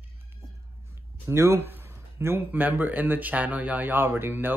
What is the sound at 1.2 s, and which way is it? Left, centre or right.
Speech, right.